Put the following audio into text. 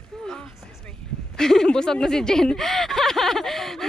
Oh, excuse me. Busog na si Jen.